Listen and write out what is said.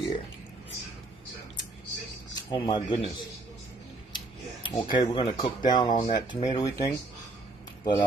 Here. Oh my goodness. Okay, we're going to cook down on that tomatoey thing. But